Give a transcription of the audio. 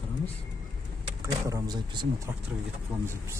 Қайтарамыз, қайтарамыз, әйтпесе мына тракторға кетіп қаламыз.